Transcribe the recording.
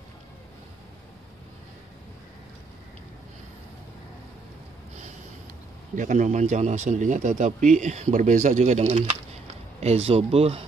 Dia akan memanjang dengan sendirinya, tetapi berbeza juga dengan absorber.